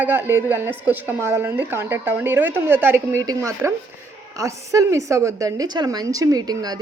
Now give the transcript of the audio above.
లేదు వెల్నెస్ కోచ్గా మారాలని కాంటాక్ట్ అవ్వండి. 29వ తారీఖు మీటింగ్ మాత్రం అస్సలు మిస్ అవ్వద్దండి, చాలా మంచి మీటింగ్ అది.